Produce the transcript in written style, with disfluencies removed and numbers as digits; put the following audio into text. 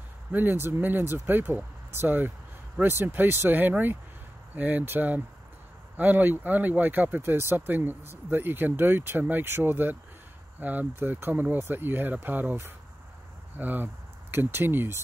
Millions and millions of people. So rest in peace, Sir Henry, and only wake up if there's something that you can do to make sure that the Commonwealth that you had a part of continues.